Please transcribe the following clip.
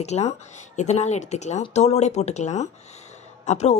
எடுத்துக்கலாம், எதனாலும் எடுத்துக்கலாம், தோலோடே போட்டுக்கலாம். அப்புறம்.